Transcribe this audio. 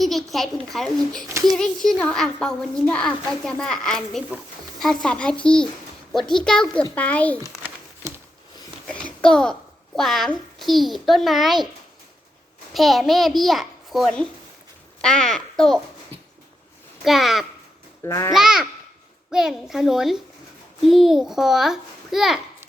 เด็กชายปุ่นคาราวินชื่อเล่นชื่อน้องอ่างเปาวันนี้น้องอ่างเปาจะมาอ่านเป็นภาษาพาทีบทที่9เกือบไป เกาะขวางขี่ต้นไม้ แผ่แม่เบี้ย ฝน ป่าตก กราบ ลาก ลากแกว่งถนน งูขอเพื่อ